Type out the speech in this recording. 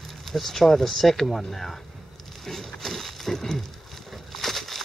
Let's try the second one now.